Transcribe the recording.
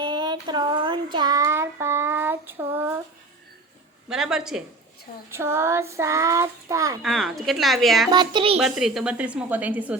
3, 4, 5, 6. બરાબર છે. 6, 7, 8. હા, તો કેટલા આવ્યા? 32. 32. તો 32 મૂકો ત્યાંથી.